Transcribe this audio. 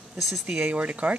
This is the aortic arch.